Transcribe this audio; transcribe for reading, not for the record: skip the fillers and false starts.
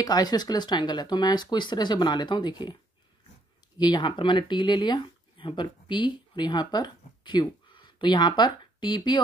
एक isosceles triangle है, तो मैं इसको इस तरह से बना लेता हूँ। देखिए ये यहाँ पर मैंने T ले लिया, यहाँ पर P और यहाँ पर Q, तो यहाँ पर TP।